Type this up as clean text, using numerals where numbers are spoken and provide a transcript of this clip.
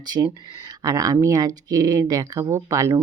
আছেন। আর আমি আজকে দেখাবো পালং।